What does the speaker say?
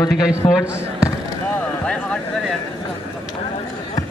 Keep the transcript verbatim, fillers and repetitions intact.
Jyotika sports.